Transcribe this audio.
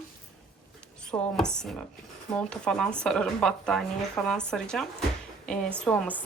Soğumasın. Monta falan sararım. Battaniyeye falan saracağım. Soğumasın.